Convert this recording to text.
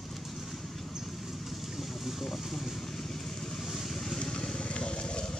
មកវីដេអូអត់ខ្មៅ។